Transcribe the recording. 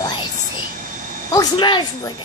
I see. Oh, smash.